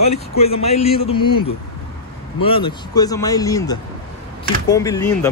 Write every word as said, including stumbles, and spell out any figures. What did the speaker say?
Olha que coisa mais linda do mundo. Mano, que coisa mais linda. Que Kombi linda.